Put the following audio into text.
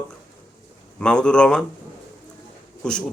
Mahmudur Rahman.